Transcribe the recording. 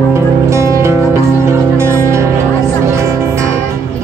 (no speech)